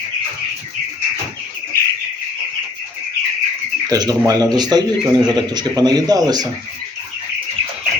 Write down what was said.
Теж нормально достають, вони вже так трошки понаїдалися.